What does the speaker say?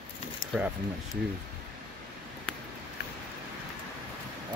Crap in my shoes.